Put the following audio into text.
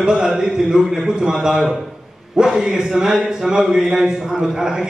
Badaa intaynu ognahay ku timaadaayo waxyiga samaawiga Ilaahay subxaana wa tacala.